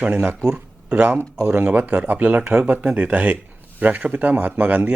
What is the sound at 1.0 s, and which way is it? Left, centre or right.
Speech, right.